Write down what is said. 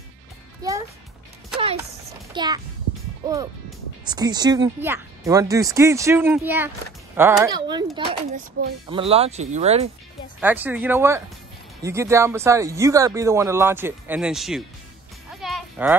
Yes. Try scat. Whoa. Skeet shooting? Yeah. You want to do skeet shooting? Yeah. All right. I got one dart in this boy. I'm going to launch it. You ready? Yes. Actually, you know what? You get down beside it. You got to be the one to launch it and then shoot. Okay. All right.